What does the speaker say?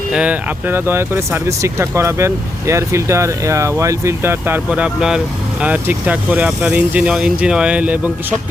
আপনারা দয়া করে সার্ভিস ঠিকঠাক করাবেন, air filter, oil filter, তারপরে আপনার ঠিকঠাক করে আপনার ইঞ্জিন অয়েল এবং কি সব।